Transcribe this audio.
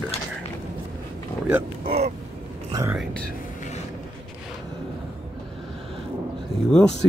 Yep. All right. So you will see